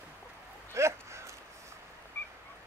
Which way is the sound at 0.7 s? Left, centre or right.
Right.